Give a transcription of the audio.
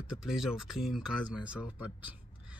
The pleasure of cleaning cars myself, but